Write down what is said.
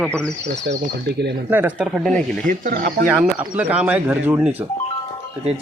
वापरली? रस्त्यावर पण खड्डे केले. नाही, रस्त्यावर खड्डे नाही केले. हे तर आपण आम्ही आपलं काम आहे घर जोडणीचं, तर ते.